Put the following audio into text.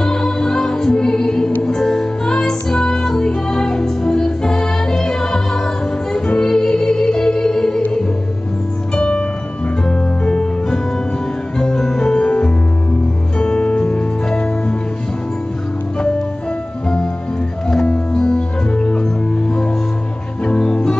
My dreams, my soul yearns for the valley of the Kings.